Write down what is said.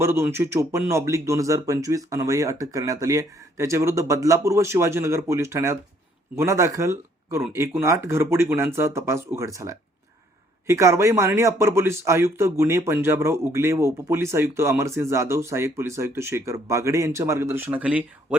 254/2025 अन्वये अटक करण्यात आली आहे. त्याच्याविरुद्ध बदलापूर व शिवाजीनगर पोलीस ठाण्यात गुन्हा दाखल करून एकूण 8 घरफोडी गुन्ह्यांचा तपास उघड झाला आहे. ही कारवाई माननीय अप्पर पोलीस आयुक्त गुन्हे पंजाबराव उगले व उपपोलीस आयुक्त अमरसिंह जाधव, सहाय्यक पोलीस आयुक्त शेखर बागडे यांच्या मार्गदर्शनाखाली.